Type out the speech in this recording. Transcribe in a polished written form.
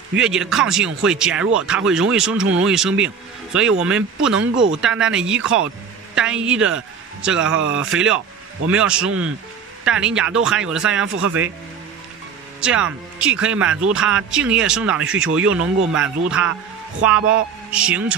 月季的抗性会减弱，它会容易生虫，容易生病。所以我们不能够单单的依靠单一的这个肥料，我们要使用氮磷钾都含有的三元复合肥，这样既可以满足它茎叶生长的需求，又能够满足它花苞形成。